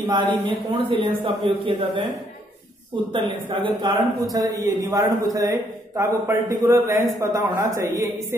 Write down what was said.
बीमारी में कौन से लेंस का उपयोग किया जाता है? उत्तल लेंस का। अगर कारण पूछा, ये निवारण पूछा जाए तो आपको पर्टिकुलर लेंस पता होना चाहिए। इससे।